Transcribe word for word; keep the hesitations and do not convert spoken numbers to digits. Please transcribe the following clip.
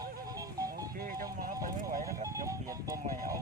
โอเคเจ้าม้าไปไม่ไหวนะครับเดี๋ยวเปลี่ยนตัวใหม่เอา